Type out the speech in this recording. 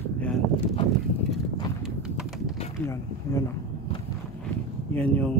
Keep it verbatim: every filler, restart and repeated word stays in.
Yan. Yan, yan o. Yan yung